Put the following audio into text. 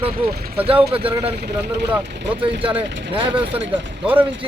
సజావుగా జరగడానికి మీరందరూ కూడా ప్రోత్సహించాలి. న్యాయ వ్యవస్థని గౌరవించి.